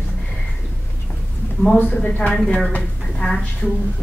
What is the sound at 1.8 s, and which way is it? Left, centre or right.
Speech, left.